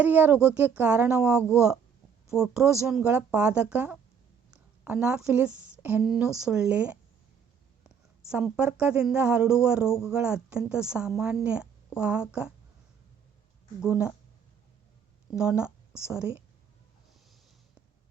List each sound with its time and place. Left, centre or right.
0.0 s speech: centre
4.5 s a sound: centre
5.8 s speech: centre
13.8 s speech: centre
15.3 s a woman's voice: centre